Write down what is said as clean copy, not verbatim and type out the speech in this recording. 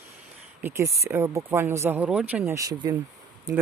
Якесь буквально загородження, щоб він не